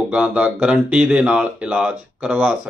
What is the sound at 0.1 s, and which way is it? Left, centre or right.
A man's voice, right.